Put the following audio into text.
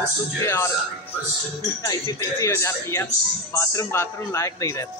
सूख के और ऐसी तैसी हो जाती है, बाथरूम बाथरूम लायक नहीं रहता।